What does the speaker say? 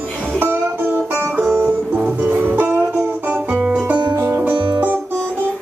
(no speech)